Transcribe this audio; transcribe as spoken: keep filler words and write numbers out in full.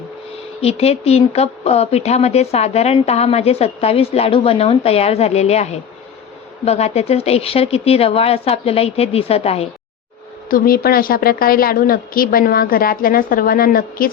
इथे तीन कप पिठामध्ये साधारणतः माझे सत्तावीस लाडू बनवून तयार झालेले आहेत. बघा, त्याचं टेक्स्चर किती रवाळ असं आपल्याला इथे दिसत आहे. तुम्ही पण अशा प्रकारे लाडू नक्की बनवा, घरातल्यांना सर्वांना नक्कीच.